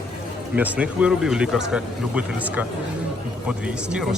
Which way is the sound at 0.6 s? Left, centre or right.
Centre.